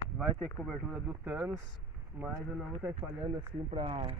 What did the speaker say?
Vai ter cobertura do Thanos, mas eu não vou estar espalhando assim pra